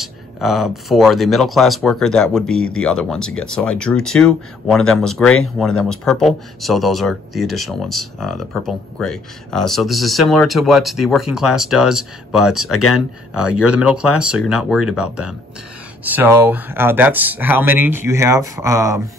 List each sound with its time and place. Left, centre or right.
0.0 s speech: centre
2.4 s speech: left
2.7 s speech: centre
12.7 s speech: left
14.1 s speech: left
14.4 s speech: centre
14.8 s speech: left
16.0 s speech: centre